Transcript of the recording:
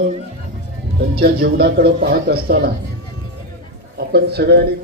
त्यांच्या जीवनाकडे पाहत असताना आपण सगळ्यांनी.